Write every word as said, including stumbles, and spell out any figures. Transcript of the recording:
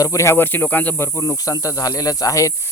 भरपूर ह्या वर्षी लोकांचं भरपूर नुकसान तर झालेलंच आहे.